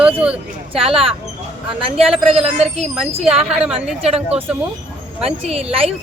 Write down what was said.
రోజు చాలా నంద్యాల ప్రజలందరికీ మంచి ఆహారం అందించడం కోసము మంచి లైవ్.